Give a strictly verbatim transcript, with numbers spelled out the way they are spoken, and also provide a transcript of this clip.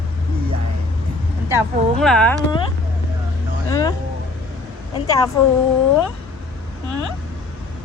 พี่ใหญ่ เป็นจ่าฝูงเหรอหือ นอน อืม เป็นจ่าฝูงหือ